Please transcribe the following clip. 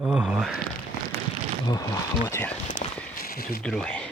Ого. Ого, от він. І тут другий.